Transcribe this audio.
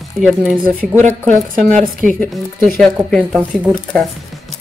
Jednej ze figurek kolekcjonerskich, gdyż ja kupiłem tą figurkę.